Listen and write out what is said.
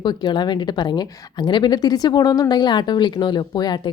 പൊയ്ക്കോളാൻ വേണ്ടിയിട്ട് പറഞ്ഞ്. അങ്ങനെ പിന്നെ തിരിച്ച് പോകണമെന്നുണ്ടെങ്കിൽ ആട്ടോ വിളിക്കണമല്ലോ. പോയി ആട്ടോ.